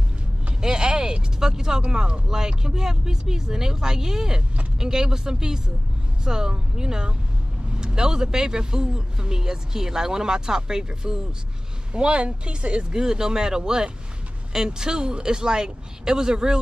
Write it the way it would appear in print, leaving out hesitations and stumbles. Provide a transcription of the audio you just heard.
And asked, fuck you talking about? Like, can we have a piece of pizza? And they was like, yeah. And gave us some pizza. So, you know, that was a favorite food for me as a kid. Like, one of my top favorite foods. One, pizza is good no matter what. And two, it's like, it was a real